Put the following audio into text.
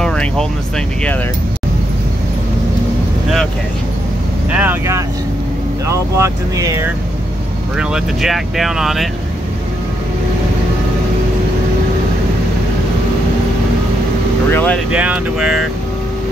O-ring holding this thing together. Okay, now I got it all blocked in the air. We're gonna let the jack down on it. We're gonna let it down to where